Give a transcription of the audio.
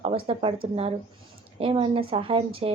అవస్థపడుతున్నారు. ఏమన్నా సహాయం.